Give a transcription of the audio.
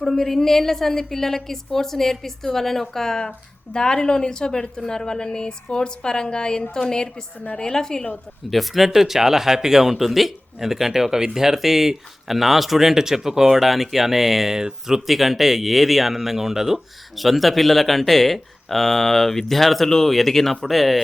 ఇప్పుడు మీరు ఇన్నేళ్ల సంది పిల్లలకి స్పోర్ట్స్ నేర్పిస్తూ వాళ్ళని ఒక దారిలో నిల్చోబెడుతున్నారు, వాళ్ళని స్పోర్ట్స్ పరంగా ఎంతో నేర్పిస్తున్నారు, ఎలా ఫీల్ అవుతుంది? డెఫినెట్ చాలా హ్యాపీగా ఉంటుంది. ఎందుకంటే ఒక విద్యార్థి నా స్టూడెంట్ చెప్పుకోవడానికి అనే తృప్తి కంటే ఏది ఆనందంగా ఉండదు. సొంత పిల్లల కంటే విద్యార్థులు ఎదిగినప్పుడే.